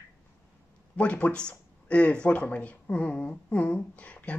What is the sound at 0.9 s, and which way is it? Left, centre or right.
Speech, left.